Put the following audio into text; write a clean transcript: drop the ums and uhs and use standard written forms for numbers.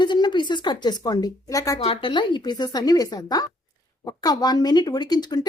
చిన్న pieces cut చేసుకోండి. ఇలా కట్ వాటర్లో ఈ పీసెస్ అన్ని వేసేద్దాం. ఒక్క 1 మినిట్ ఉడికించుకుంటే.